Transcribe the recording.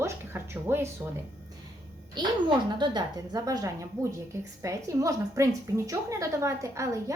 Ложки харчової соди. І можна додати за бажанням будь-яких спецій, можна, в принципі, нічого не додавати, але я